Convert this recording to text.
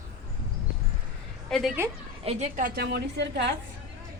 এদিকে এই যে কাঁচামরিচের গাছ।